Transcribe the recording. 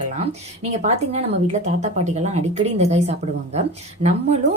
நீங்கள் பார்த்தீங்கன்னா நம்ம வீட்டில் தாத்தா பாட்டிகள்லாம் அடிக்கடி இந்த காய் சாப்பிடுவாங்க. நம்மளும்.